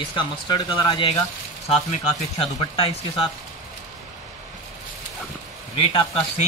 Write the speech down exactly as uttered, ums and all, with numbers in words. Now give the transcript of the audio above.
इसका mustard colour आ जाएगा, साथ में काफी अच्छा दुपट्टा इसके साथ। रेट आपका सेम।